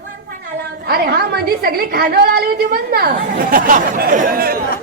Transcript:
खान आला होता. अरे हा, म्हणजे सगळी खानावर आली होती म्हण ना.